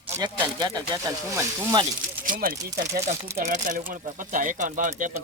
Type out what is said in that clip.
41, 42, 43, 44, 44, 44, 45, 46, 47, 48, 49, 50, 51, 52, 53.